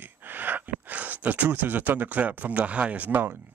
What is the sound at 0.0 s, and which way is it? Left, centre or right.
Gasp, right.